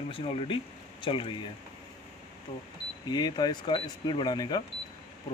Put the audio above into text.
Machine already चल रही है। तो ये था इसका स्पीड बढ़ाने का।